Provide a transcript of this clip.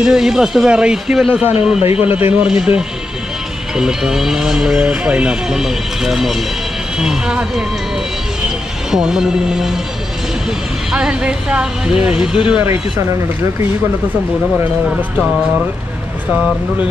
ഇത് ഈ പ്രാവശ്യത്തെ വെറൈറ്റി വല്ല സാധനങ്ങളുണ്ടോ ഈ കൊല്ലത്തേന്ന് പറഞ്ഞിട്ട്? കൊല്ലത്ത് നമ്മൾ പൈനാപ്പിൾ ഉണ്ടാവും മോഡല്. ഫോൺ കണ്ടുപിടിക്കണം. ഇതൊരു വെറൈറ്റി സാധനമാണ്. ഇതൊക്കെ ഈ കൊല്ലത്തെ സംഭവം എന്ന് പറയണത്. അതുപോലെ സ്റ്റാറിന്റെ ഉള്ളിൽ.